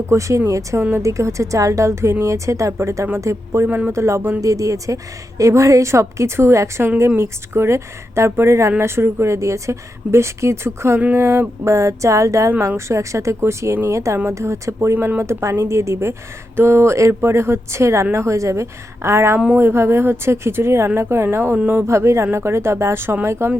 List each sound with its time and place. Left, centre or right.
0.1 s a woman's voice: right
3.7 s speech: right
3.9 s a woman's voice: right
14.9 s speech: right
15.2 s a woman's voice: right